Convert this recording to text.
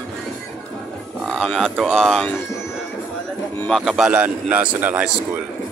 Ang ato ang Macabalan National High School.